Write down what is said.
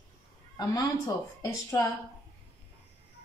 Amount of extra.